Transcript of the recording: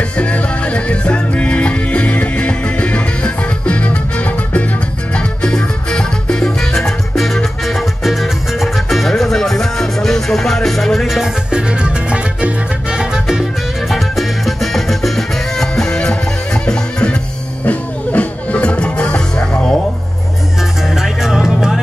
Se baila aquí en San Luis. Amigos del Olivar, saludos compadres, saluditos. Se acabó. Ahí quedó, compadre.